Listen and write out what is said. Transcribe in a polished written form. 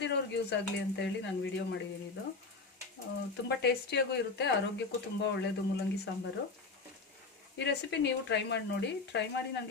ಇರೋರ್ಗೆ ಯೂಸ್ ಆಗಲಿ ಅಂತ ಹೇಳಿ ನಾನು ವಿಡಿಯೋ ಮಾಡಿದ್ದೀನಿ. ಇದು ತುಂಬ ಟೇಸ್ಟಿಯಾಗೂ ಇರುತ್ತೆ, ಆರೋಗ್ಯಕ್ಕೂ ತುಂಬ ಒಳ್ಳೆಯದು ಮೂಲಂಗಿ ಸಾಂಬಾರು. ಈ ರೆಸಿಪಿ ನೀವು ಟ್ರೈ ಮಾಡಿ ನೋಡಿ. ಟ್ರೈ ಮಾಡಿ ನನಗೆ.